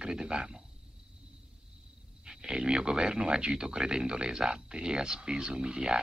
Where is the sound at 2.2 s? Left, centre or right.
Centre.